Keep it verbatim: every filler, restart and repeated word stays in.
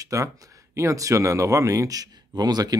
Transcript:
tá? Em adicionar novamente, vamos aqui.